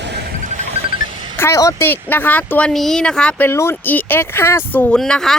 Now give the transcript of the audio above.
ไคโอติกนะคะ ตัวนี้นะคะเป็นรุ่น EX50 นะคะ